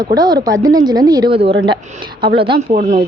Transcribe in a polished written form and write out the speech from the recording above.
கூட ஒரு 15லேருந்து 20 உருண்டை அவ்வளோதான் போடணும்.